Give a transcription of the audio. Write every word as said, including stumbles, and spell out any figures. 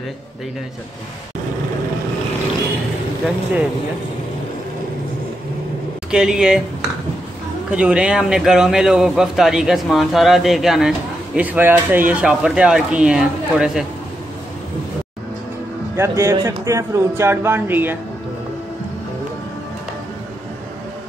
दही लेने चलते हैं। दही ले लिया। उसके लिए खजूरें हैं, हमने घरों में लोगों को अफ्तारी का सामान सारा दे के आना है, इस वजह से ये शापर तैयार किए हैं थोड़े से। जब देख सकते हैं फ्रूट चाट बन रही है।